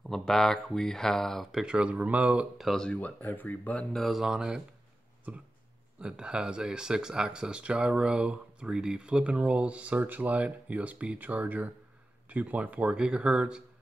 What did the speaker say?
On the back, we have a picture of the remote, tells you what every button does on it. It has a 6-axis gyro, 3D flip and rolls, searchlight, USB charger, 2.4 gigahertz.